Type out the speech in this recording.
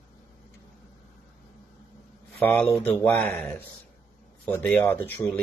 Follow the wise, for they are the true leaders.